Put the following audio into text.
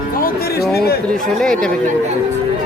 34 হলে এটা বিক্রি করতে চাচ্ছে।